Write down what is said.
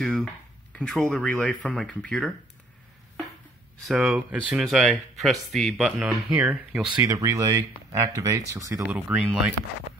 To control the relay from my computer. So as soon as I press the button on here, you'll see the relay activates. You'll see the little green light.